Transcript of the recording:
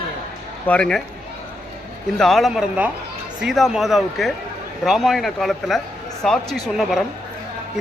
பாருங்க, இந்த ஆலமரம் தான் சீதா மாதாவுக்கு ராமாயண காலத்தில் சாட்சி சொன்ன மரம்.